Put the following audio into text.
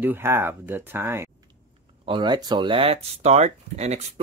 Do have the time. Alright, so let's start and explore.